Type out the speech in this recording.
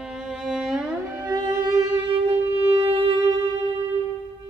(no speech)